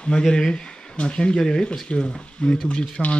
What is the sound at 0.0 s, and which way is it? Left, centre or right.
Speech, left.